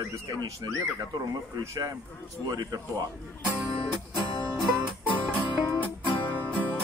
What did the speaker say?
«Бесконечное лето», которую мы включаем в свой репертуар.